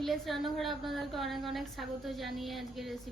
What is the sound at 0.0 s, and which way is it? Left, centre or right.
A woman's voice, centre.